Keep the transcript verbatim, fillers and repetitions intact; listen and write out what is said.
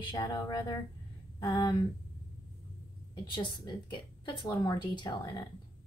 Shadow rather. Um, it just it get, puts a little more detail in it.